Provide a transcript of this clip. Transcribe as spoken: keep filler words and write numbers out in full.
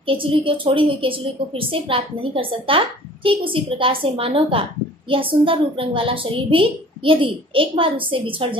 केचुली को छोड़ी हुई केचुली को फिर से प्राप्त नहीं कर सकता, ठीक उसी प्रकार से मानव का यह सुंदर रूप रंग वाला शरीर भी यदि एक बार उससे बिछड़।